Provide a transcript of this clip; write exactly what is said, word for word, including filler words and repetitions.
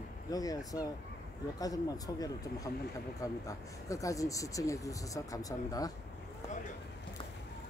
여기에서 여기까지만 소개를 좀 한번 해볼까 합니다. 끝까지 시청해 주셔서 감사합니다.